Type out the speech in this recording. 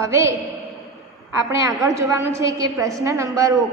હવે આપણે આગળ જોવાનું છે કે પ્રશ્ન નંબર